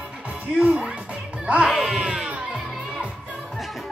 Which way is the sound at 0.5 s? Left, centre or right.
Right.